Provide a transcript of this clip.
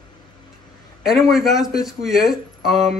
Anyway, that's basically it.